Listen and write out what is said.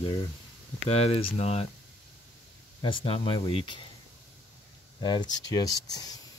There, but that's not my leak. That's just